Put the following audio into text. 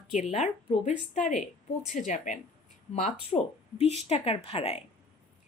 কেল্লার প্রবেশদ্বারে পৌঁছে যাবেন মাত্র 20 টাকার ভাড়ায়।